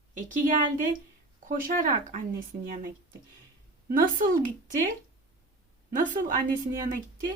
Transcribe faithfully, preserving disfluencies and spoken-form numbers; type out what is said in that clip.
Eki geldi. Koşarak annesinin yanına gitti. Nasıl gitti? Nasıl annesinin yanına gitti?